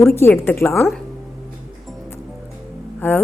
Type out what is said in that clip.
முறுக்கி எடுத்துக்கலாம். அதாவது